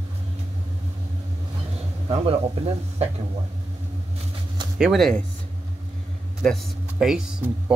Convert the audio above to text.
I'm gonna open the second one. Here it is. The Space.